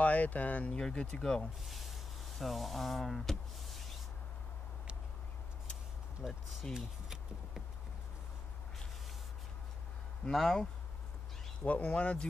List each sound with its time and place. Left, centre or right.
0.0 s speech: left
0.7 s speech: centre
1.7 s a sound: centre
6.2 s speech: centre
6.7 s a sound: centre
10.3 s speech: centre
11.6 s speech: left